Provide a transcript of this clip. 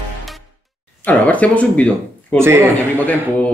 Allora, partiamo subito col Bologna, primo tempo.